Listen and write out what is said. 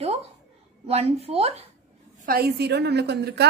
1450 நம்மளுக்கு வந்திருக்கா?